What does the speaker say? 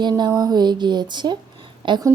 নেওয়া হয়ে গিয়েছে। এখন।